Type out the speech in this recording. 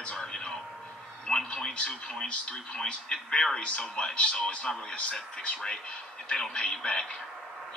Are 1 point, 2 points, 3 points. It varies so much, so it's not really a set fixed rate. If they don't pay you back,